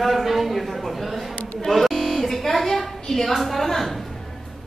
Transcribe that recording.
Y esas cosas. Se calla y levanta la mano.